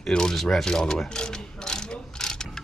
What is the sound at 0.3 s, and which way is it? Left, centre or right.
Speech, centre.